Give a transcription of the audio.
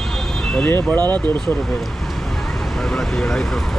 और ये बड़ा वाला 150 रुपये का। बड़ा 250।